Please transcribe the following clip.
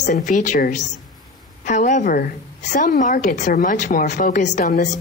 And features. However, some markets are much more focused on the